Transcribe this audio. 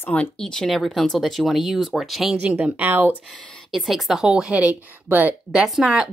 On each and every pencil that you want to use or changing them out. It takes the whole headache, but that's not